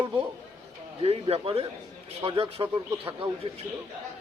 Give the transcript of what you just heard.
বলবো যে এই ব্যাপারে সজাগ সতর্ক থাকা উচিত ছিল।